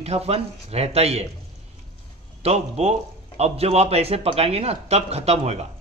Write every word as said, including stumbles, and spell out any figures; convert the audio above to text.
मीठापन रहता ही है, तो वो अब जब आप ऐसे पकाएंगे ना तब ख़त्म होएगा।